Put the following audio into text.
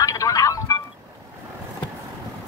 At the door of the house.